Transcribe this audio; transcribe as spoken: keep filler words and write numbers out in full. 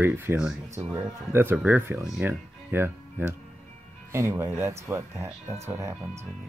Great feeling. It's a rare feeling. That's a rare feeling, yeah. Yeah, yeah. Anyway, that's what ha- that's what happens when you.